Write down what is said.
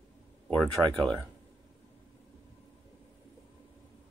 Or a tricolor.